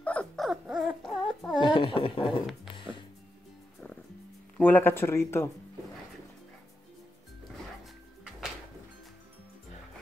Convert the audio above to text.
Huele a cachorrito.